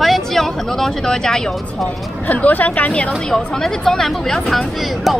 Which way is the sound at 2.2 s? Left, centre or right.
Left.